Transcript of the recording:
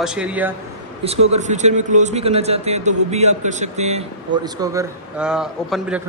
Wash area, इसको अगर future में क्लोज भी करना चाहते हैं तो वो भी आप कर सकते हैं, और इसको अगर ओपन भी रखना।